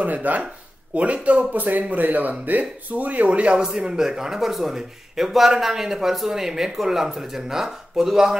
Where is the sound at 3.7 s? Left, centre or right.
Centre.